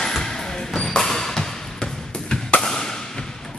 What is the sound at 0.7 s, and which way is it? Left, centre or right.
Music, centre.